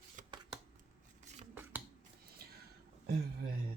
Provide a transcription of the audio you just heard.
Evet.